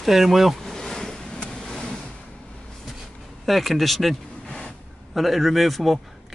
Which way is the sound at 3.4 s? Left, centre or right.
Centre.